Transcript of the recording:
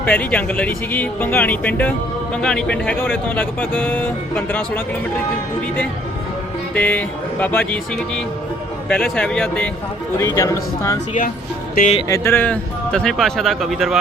پہلی جنگ لڑی سیگی بھنگانی پنڈ۔ بھنگانی پنڈ ہیگا اورے توں لگ بھگ 15-16 کلومیٹر دی دوری تے۔ تے بابا اجیت سنگھ جی پہلے صاحبزادے، اری جنم ستھان سیگا۔ تے ایدھر دسویں پاتشاہ دا کوی دربار۔